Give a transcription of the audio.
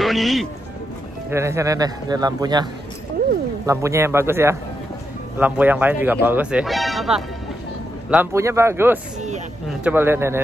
Sini, sini nih, lihat lampunya. Lampunya yang bagus ya. Lampu yang lain juga bagus sih. Apa? Lampunya bagus. Iya. Coba lihat nih.